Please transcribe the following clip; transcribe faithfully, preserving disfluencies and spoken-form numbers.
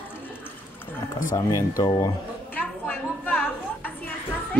El casamiento. A fuego bajo, así está.